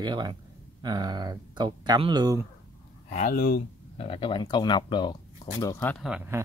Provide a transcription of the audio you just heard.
Các bạn câu cắm lươn, thả lươn, hay là các bạn câu nọc đồ cũng được hết các bạn ha.